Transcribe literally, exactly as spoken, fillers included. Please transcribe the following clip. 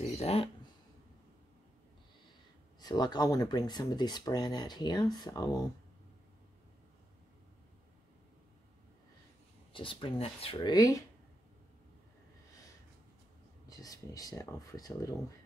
Do that. So like I want to bring some of this brown out here, so I will just bring that through. Just finish that off with a little